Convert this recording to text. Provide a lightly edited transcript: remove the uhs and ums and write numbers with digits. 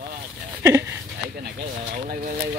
Để cái này cái lây.